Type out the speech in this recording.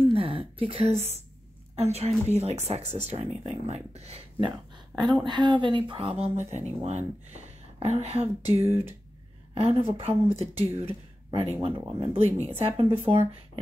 That because I'm trying to be like sexist or anything. Like, no, I don't have any problem with anyone. I don't have a problem with a dude writing Wonder Woman. Believe me, it's happened before.